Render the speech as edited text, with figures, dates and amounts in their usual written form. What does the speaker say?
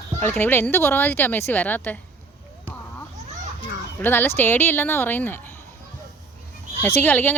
കളിക്കുന്നത്. ഇവിടെ എന്ത് കുറവായിട്ടാ മെസ്സി വരാത്തെ? ഇവിടെ നല്ല സ്റ്റേഡിയം ഇല്ലെന്നാ പറയുന്നേ. മെസ്സിക്ക് കളിക്കാൻ.